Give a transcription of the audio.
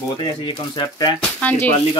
बहुत है, जैसे ये कॉन्सेप्ट है। हाँ जी।